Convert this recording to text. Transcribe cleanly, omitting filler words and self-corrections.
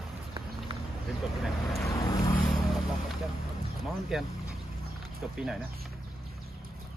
เรียนจบที่ไหน ม.ขอนแก่น จบปีไหนนะ?